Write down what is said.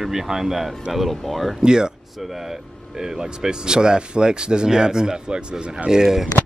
Behind that little bar. Yeah. So that it like spaces. So that flex doesn't happen. So that flex doesn't happen. Yeah.